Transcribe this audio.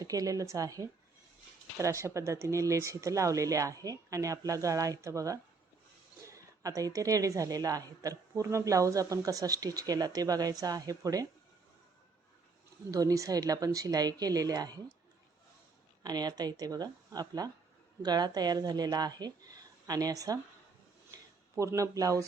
केलेलंच आहे. तर अशा पद्धतीने लेस इथं लावलेले आहे आणि आपला गळा इथं बघा आता इथे रेडी झालेला आहे. तर पूर्ण ब्लाऊज आपण कसा स्टिच केला ते बघायचं आहे पुढे. दोन्ही साईडला पण शिलाई केलेली आहे आणि आता इथे बघा आपला गळा तयार झालेला आहे आणि असा पूर्ण ब्लाऊज.